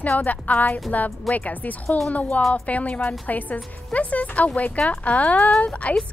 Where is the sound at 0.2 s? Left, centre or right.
Left.